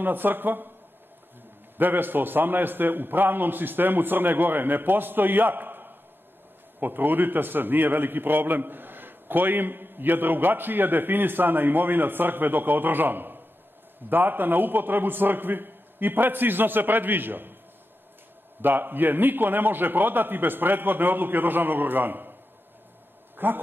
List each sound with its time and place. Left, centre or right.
0.0 s a man's voice: right
1.8 s a man's voice: right
18.6 s a man's voice: right
23.3 s a man's voice: right